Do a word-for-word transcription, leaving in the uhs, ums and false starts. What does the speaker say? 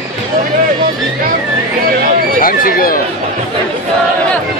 Time to go.